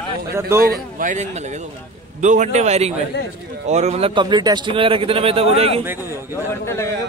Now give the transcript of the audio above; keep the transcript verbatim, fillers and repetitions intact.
अच्छा, दो वायरिंग में लगे दो घंटे, दो घंटे वायरिंग में। और मतलब कंप्लीट टेस्टिंग वगैरह कितने बजे तक हो जाएगी?